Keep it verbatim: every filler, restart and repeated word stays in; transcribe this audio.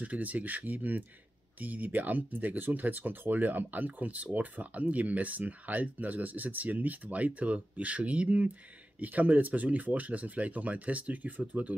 Steht jetzt hier geschrieben, die die Beamten der Gesundheitskontrolle am Ankunftsort für angemessen halten. Also das ist jetzt hier nicht weiter beschrieben. Ich kann mir jetzt persönlich vorstellen, dass dann vielleicht nochmal ein Test durchgeführt wird.